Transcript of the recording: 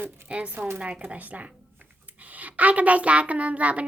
En sonunda arkadaşlar. Arkadaşlar, kanalımıza abone